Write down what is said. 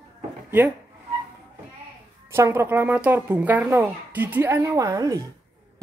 Ya. Sang proklamator Bung Karno, didikannya wali.